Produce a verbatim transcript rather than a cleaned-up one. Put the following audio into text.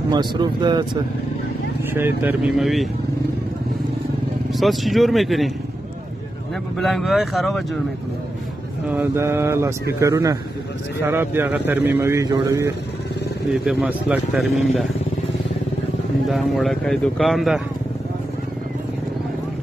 مصروف ده، څه شی ترمیموي. استاد چی جور می‌کنی؟ نه، بلندگوهای خراب جور می‌کنه. دا لاسپیکرونه خراب دی، هغه ترمیموي، جوړوي. د مسلک ترمیم ده. دا هم وړوکی دکان ده.